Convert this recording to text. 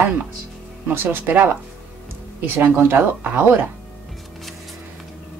Almas. No se lo esperaba. Y se lo ha encontrado ahora.